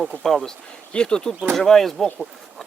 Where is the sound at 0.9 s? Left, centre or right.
Centre.